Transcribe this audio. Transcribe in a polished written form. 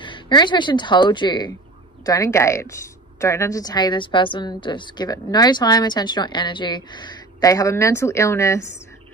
Your intuition told you, don't engage. Don't entertain this person. Just give it no time, attention, or energy. They have a mental illness.